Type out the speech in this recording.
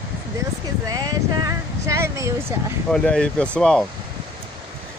Se Deus quiser, já é meu já. Olha aí, pessoal.